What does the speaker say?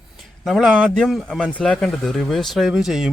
നമ്മൾ ആദ്യം മനസ്സിലാക്കേണ്ടത്, റിവേഴ്സ് ഡ്രൈവ്.